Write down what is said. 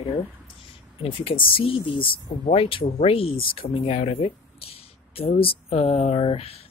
And if you can see these white rays coming out of it, those are